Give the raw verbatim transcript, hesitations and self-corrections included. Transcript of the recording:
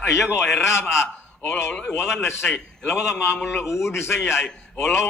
Iyagoo hiraab ah oo wada dhashay, labada maamulna uu u dhisan yahay oo laba.